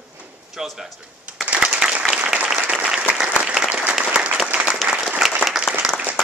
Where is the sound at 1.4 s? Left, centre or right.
Right.